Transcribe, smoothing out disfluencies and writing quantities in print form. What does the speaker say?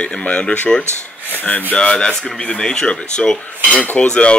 In my undershorts, and that's gonna be the nature of it. So we're gonna close it out.